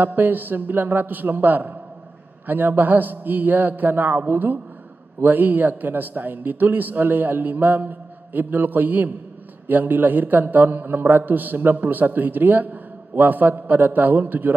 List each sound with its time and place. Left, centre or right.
0.0 s a man's voice: right